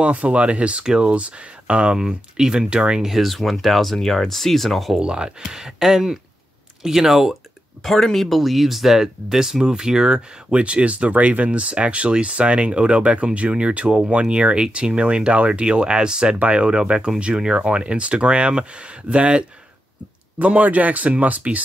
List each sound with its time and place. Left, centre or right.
0.0 s speech: right
2.0 s speech: centre
3.0 s speech: centre
4.9 s speech: right
7.8 s speech: centre; by 16.3 s right
16.3 s speech: right
20.3 s speech: right